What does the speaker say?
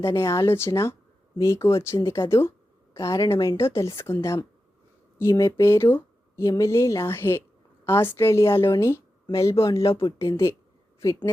అనే ఆలోచన మీకు వచ్చింది కదూ? కారణమేంటో తెలుసుకుందాం. ఈమె పేరు ఎమిలీ లాహే. ఆస్ట్రేలియాలోని మెల్బోర్న్లో పుట్టింది. ఫిట్నెస్.